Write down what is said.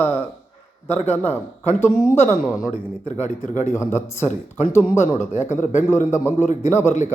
ದರ್ಗಾನ ಕಣ್ತುಂಬ ನಾನು ನೋಡಿದ್ದೀನಿ. ತಿರುಗಾಡಿ ತಿರುಗಾಡಿ ಒಂದು 10 ಸರಿ ಕಣ್ತುಂಬ ನೋಡೋದು. ಯಾಕಂದರೆ ಬೆಂಗಳೂರಿಂದ ಮಂಗಳೂರಿಗೆ ದಿನ ಬರ್ಲಿಕ್ಕೆ.